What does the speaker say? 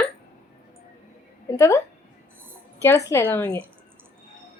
ಎಂತದ? ಕೇಳಿಸ್ಲೇ ಇಲ್ಲ ನನಗೆ.